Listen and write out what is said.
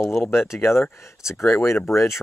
A little bit together. It's a great way to bridge from